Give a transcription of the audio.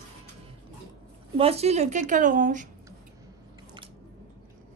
Voici le cake à l'orange.